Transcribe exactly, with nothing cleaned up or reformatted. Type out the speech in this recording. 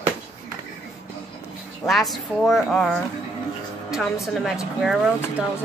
Last four are Thomas and the Magic Railroad two thousand.